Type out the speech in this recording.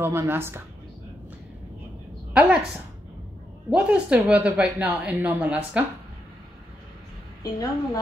Nome, Alaska. Alexa, what is the weather right now in Nome, Alaska? In Nome,